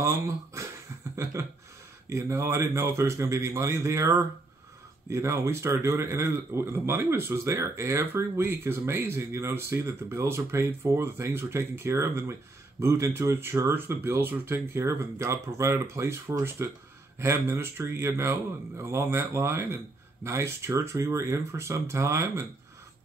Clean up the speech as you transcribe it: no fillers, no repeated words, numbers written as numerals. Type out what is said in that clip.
You know, I didn't know if there was going to be any money there. You know, we started doing it, and the money was there every week. Is amazing, you know, to see that the bills are paid for, the things were taken care of. Then we moved into a church, the bills were taken care of, and God provided a place for us to have ministry, you know, and along that line, and nice church we were in for some time. And,